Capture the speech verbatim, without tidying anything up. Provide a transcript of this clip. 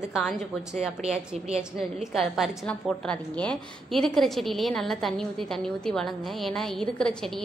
காஞ்சு போச்சு, அப்படியாச்சு இப்படியாச்சுன்னு சொல்லி க பறிச்சுலாம் போட்டுறாதீங்க. இருக்கிற செடியிலேயே நல்லா தண்ணி ஊற்றி தண்ணி ஊற்றி வளங்க. ஏன்னா இருக்கிற செடி.